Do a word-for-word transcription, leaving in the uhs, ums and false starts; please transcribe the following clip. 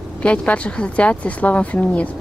П'ять перших асоціацій з словом "фемінізм".